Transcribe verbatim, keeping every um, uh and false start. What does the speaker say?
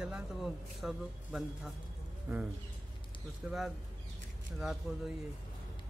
चला तो वो सब बंद था। हम्म। उसके बाद रात को तो ये।